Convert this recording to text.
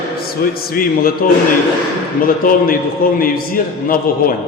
Свій молитовний духовний взір на вогонь.